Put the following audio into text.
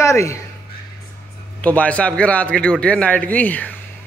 तो भाई साहब की रात की ड्यूटी है, नाइट की।